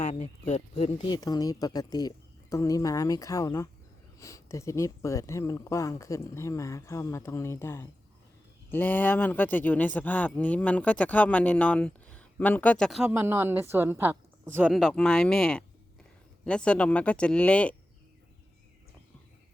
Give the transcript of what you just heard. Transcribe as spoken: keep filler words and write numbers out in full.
านนี่เปิดพื้นที่ตรงนี้ปกติตรงนี้หมาไม่เข้าเนาะ แต่ทีนี้เปิดให้มันกว้างขึ้นให้หมาเข้ามาตรงนี้ได้ แล้วมันก็จะอยู่ในสภาพนี้ มันก็จะเข้ามาในนอน มันก็จะเข้ามานอนในสวนผักสวนดอกไม้แม่ และสวนดอกไม้ก็จะเละ